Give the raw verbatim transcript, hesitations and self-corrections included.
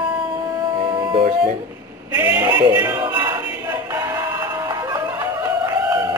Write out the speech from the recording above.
Ayan, endorsement ng Mato, ano?